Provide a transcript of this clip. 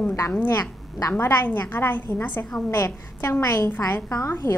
Đậm nhạt, đậm ở đây, nhạt ở đây thì nó sẽ không đẹp. Chân mày phải có hiệu.